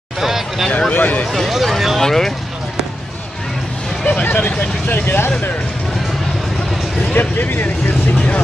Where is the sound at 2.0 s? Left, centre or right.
Centre.